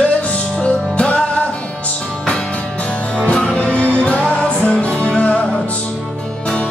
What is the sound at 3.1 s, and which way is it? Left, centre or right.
Music, centre.